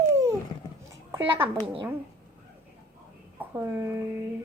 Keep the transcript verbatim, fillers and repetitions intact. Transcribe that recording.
콜라가 안 보이네요. 콜.